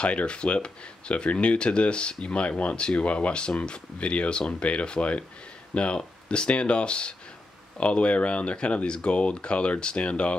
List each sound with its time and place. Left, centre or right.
0.0 s speech: left